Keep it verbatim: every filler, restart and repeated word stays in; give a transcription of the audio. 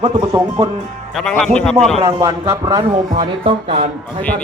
วัตถุประสงค์คน กำลังล่ำ ผู้ที่มอบ อยู่ครับพี่น้อง รางวัลครับร้านโฮมพาณิชย์ต้องการให้ท่าน